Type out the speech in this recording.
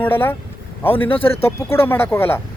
ನೋಡಲ್ಲ, ಅವ್ನು ಇನ್ನೊಂದ್ಸರಿ ತಪ್ಪು ಕೂಡ ಮಾಡೋಕ್ಕೋಗಲ್ಲ.